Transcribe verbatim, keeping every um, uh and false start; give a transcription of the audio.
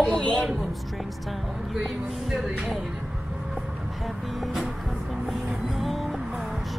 어묵 이 인분. 그 이분 순대도 이 인분이요?